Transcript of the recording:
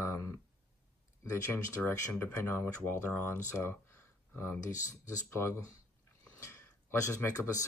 They change direction depending on which wall they're on. So this plug, let's just make up a